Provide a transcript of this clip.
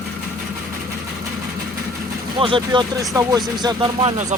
Може, Біо 380 нормально.